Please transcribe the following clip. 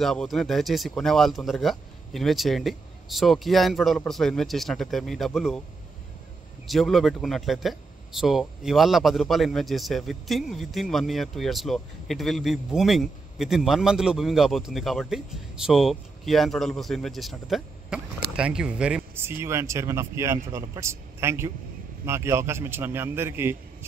కాబోతుంది. దయచేసి కొనే వాళ్ళు తొందరగా ఇన్వెస్ట్ చేయండి. సో కియా ఇన్ఫ్రా డెవలపర్స్లో ఇన్వెస్ట్ చేసినట్టయితే మీ డబ్బులు జేబులో పెట్టుకున్నట్లయితే, సో ఇవాళ 10 రూపాయలు ఇన్వెస్ట్ చేస్తే within 1 year 2 ఇయర్స్లో it will be booming, within 1 మంత్లో బూమింగ్ కాబోతుంది. కాబట్టి so Kia infra డెవలపర్స్లో invest చేసినట్టయితే thank you very CEO and chairman of Kia Infra Developers. Thank you నాకు ఈ అవకాశం ఇచ్చిన మీ అందరికీ.